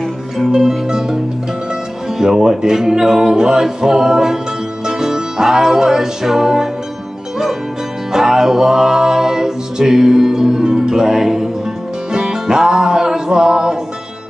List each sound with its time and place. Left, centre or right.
0.5 s music: centre
8.1 s music: centre